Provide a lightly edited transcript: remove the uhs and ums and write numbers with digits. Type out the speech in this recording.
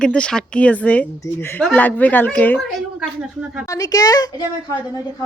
কিন্তু সাক্ষী আছে, লাগবে কালকে। অনেকে। এটা আমি খাওয়া দেন, ওইটা।